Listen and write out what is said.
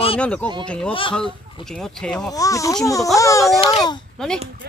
Nyob ntawm koj kuv tseem yuav khaws, kuv tseem yuav them ho. Me tub tsis mus tom koj, los ne.